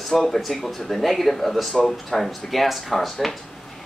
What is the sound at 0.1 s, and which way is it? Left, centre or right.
Speech, centre.